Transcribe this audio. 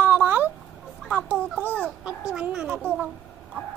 133, 31, 31.